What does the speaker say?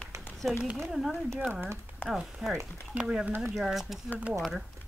So you get another jar. Oh, all right. Here we have another jar. This is of water.